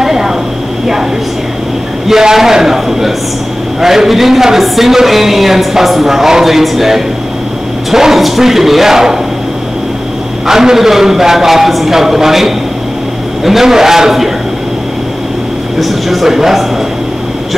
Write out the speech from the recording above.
Cut it out. Yeah, you're scaring me. Yeah, I had enough of this. Alright, we didn't have a single Auntie Anne's customer all day today. Tony's freaking me out. I'm gonna go to the back office and count the money, and then we're out of here. This is just like last time.